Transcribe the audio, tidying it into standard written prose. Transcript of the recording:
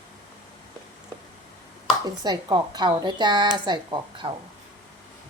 เป็นไส้กรอกข้าวเด้อจ้า ไส้กรอกข้าว